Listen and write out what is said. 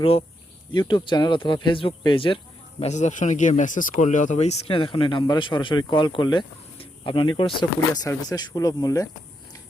YouTube channel অথবা Facebook পেজের message অপশনে গিয়ে মেসেজ করলে অথবা স্ক্রিনে দেখানো এই নাম্বারে সরাসরি কল করলে আপনার নিকটস্থ কুরিয়ার সার্ভিসে সুলভ মূল্যে।